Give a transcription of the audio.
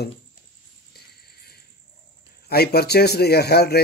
I purchased a hair dryer.